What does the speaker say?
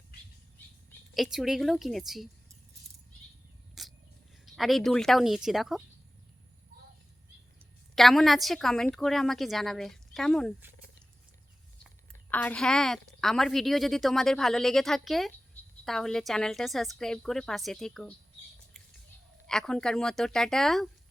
এই চুড়িগুলোও কিনেছি, আর এই দুলটাও নিয়েছি। দেখো কেমন আছে, কমেন্ট করে আমাকে জানাবে কেমন। আর হ্যাঁ, আমার ভিডিও যদি তোমাদের ভালো লেগে থাকে তাহলে চ্যানেলটা সাবস্ক্রাইব করে পাশে থেকো। এখনকার মতো টাটা।